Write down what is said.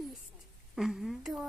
Угу. То.